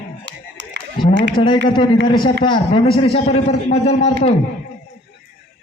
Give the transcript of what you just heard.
शेवट चढाई करतो, निदान रेषा पार, बोनस रेषा परत मजल मारतोय.